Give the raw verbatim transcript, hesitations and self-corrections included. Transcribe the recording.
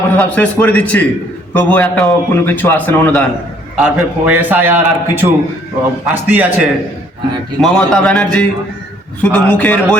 সব শেষ করে দিচ্ছি, তবুও একটা কোনো কিছু আসে না অনুদান। আর ফের এসআইআর আর কিছু আসতেই আছে। মমতা ব্যানার্জি শুধু মুখের।